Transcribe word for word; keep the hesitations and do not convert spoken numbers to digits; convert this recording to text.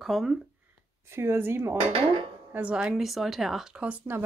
Bekommen für sieben Euro. Also eigentlich sollte er acht kosten, aber